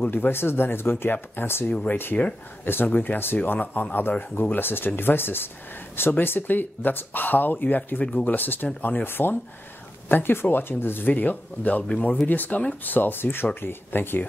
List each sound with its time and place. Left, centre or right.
0.0 s speech: left
8.6 s speech: left
9.0 s speech: left